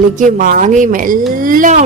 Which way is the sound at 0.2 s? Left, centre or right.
Right.